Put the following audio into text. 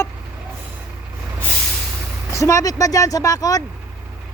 Sumabit ba dyan sa bakod?